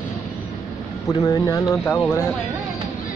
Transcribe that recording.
Puri mai na no ta ko bare.